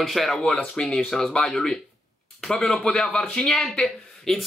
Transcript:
Non c'era Wallace, quindi se non sbaglio lui proprio non poteva farci niente.